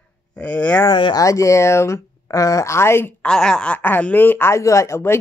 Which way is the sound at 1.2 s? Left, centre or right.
Left.